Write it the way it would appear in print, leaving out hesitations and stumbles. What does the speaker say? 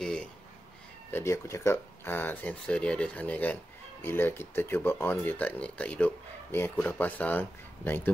Okey. Tadi aku cakap sensor dia ada sana kan. Bila kita cuba on, dia tak hidup. Ni aku dah pasang dan itu.